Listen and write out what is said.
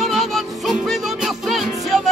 Lloraba sufrido mi ausencia.